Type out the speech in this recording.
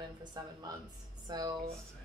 In for 7 months. So.